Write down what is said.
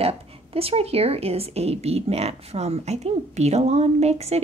This right here is a bead mat from, I think Beadalon makes it.